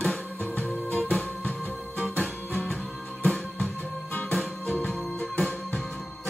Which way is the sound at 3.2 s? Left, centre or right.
Left.